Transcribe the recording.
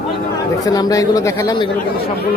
দেখছেন, আমরা এগুলো দেখালাম, এগুলো কিন্তু সবগুলো।